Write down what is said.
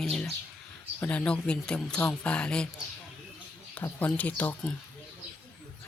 นี่ล่ะ พุ้นน่ะ นกบินเต็มท้องฟ้าเลย ถ้าฝนสิตก